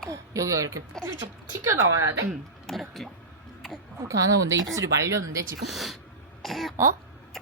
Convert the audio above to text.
여기가 이렇게 쭉쭉 튀겨 나와야 돼? 응, 이렇게. 그렇게 안 하고 내 입술이 말렸는데 지금? 어?